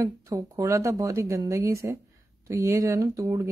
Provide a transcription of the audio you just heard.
खोला था बहुत ही गंदगी से, तो ये जो है ना टूट गया।